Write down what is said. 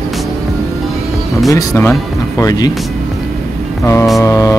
Mabilis naman ang 4G.